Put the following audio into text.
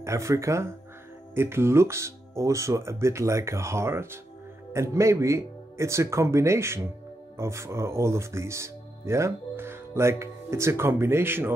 Africa. It looks also a bit like a heart, and maybe it's a combination of all of these. Yeah, like it's a combination.